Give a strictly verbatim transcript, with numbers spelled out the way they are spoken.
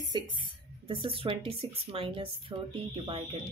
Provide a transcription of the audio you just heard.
six. This is twenty-six minus thirty divided.